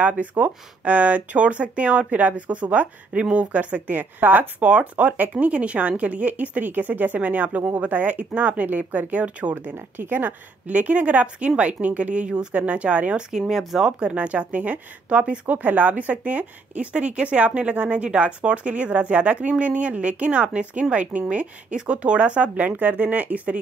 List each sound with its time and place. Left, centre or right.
0.0 s speech: right
4.0 s speech: right
4.6 s speech: right
9.9 s speech: right
10.7 s speech: right
13.3 s speech: centre
13.9 s speech: right
15.4 s speech: right
22.6 s speech: right